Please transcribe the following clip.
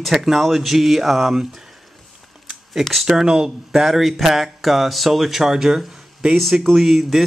Technology external battery pack solar charger. Basically, this